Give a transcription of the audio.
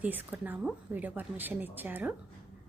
తీసుకున్నాము. Video permission ఇచ్చారు.